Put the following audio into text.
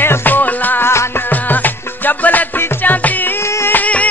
بولان. جبل ٿي چاندي.